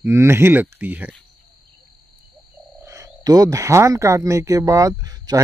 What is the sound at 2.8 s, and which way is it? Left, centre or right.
Speech, right.